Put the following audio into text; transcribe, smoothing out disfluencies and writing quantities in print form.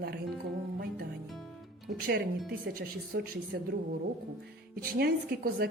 На Ринковому майдані. У червні 1662 року ічнянські козаки.